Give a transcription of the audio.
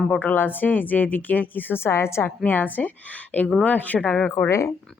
বোতল আছে। এই যে এদিকে কিছু চায়ের চাটনি আছে, এগুলো 100 টাকা করে।